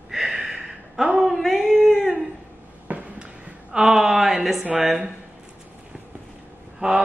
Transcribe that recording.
Oh man. Oh, and this one.